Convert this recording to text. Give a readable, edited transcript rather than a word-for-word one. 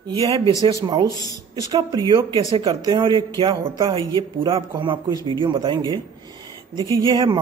यह है विशेष माउस। इसका प्रयोग कैसे करते हैं और ये क्या होता है, ये पूरा आपको हम आपको इस वीडियो में बताएंगे। देखिए, ये है।